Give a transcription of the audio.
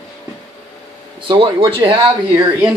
So what you have here